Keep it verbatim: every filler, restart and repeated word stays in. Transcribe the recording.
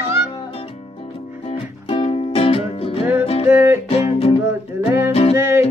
But the left day in the but the left.